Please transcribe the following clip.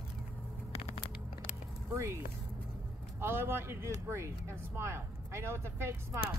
Breathe. All I want you to do is breathe and smile. I know it's a fake smile.